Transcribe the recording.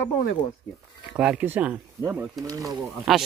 Tá bom o negócio aqui. Claro que já. Né, mãe?